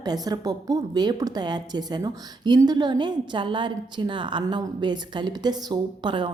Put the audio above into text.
పెసరపప్పు వేపుడు తయారు చేశాను. ఇందులోనే చల్లార్చిన అన్నం వేసి కలిపితే సూపర్గా.